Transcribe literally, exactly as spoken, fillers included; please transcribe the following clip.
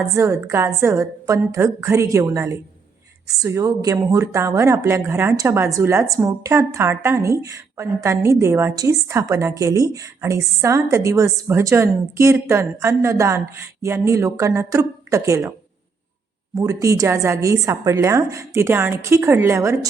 वाजत गाजत पंत घरी घेऊन आले. सुयोग्य मुहूर्तावर आपल्या घराच्या बाजूलाच मोठ्या थाटाने पंतांनी देवाची स्थापना केली आणि सात दिवस भजन, कीर्तन, अन्नदान यांनी लोकांना तृप्त केलं. मूर्ती ज्या जागी सापडल्या तिथे आणखी खणल्यावर.